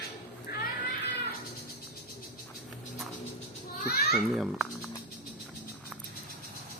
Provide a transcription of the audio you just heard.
ชุดโครเมียม